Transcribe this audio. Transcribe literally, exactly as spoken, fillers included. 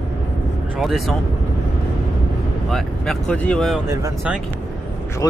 Je redescends. Ouais, mercredi, ouais, on est le vingt-cinq. Je